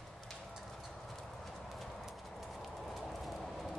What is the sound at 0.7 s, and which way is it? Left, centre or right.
Clip-clop, centre.